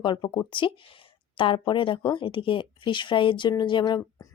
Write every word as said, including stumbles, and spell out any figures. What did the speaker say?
গল্প করছি। তারপরে দেখো এদিকে ফিশ ফ্রাইয়ের জন্য যে আমরা।